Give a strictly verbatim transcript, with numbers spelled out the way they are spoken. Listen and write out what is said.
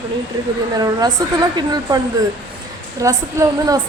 பண்ணிகிட்டு இருக்குது. என்னோடய ரசத்தெல்லாம் கிண்டல் பண்ணுது. ரசத்தில் வந்து நான்.